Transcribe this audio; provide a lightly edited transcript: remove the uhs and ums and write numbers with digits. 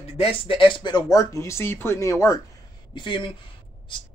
That's the aspect of working. You see, he putting in work. You feel me?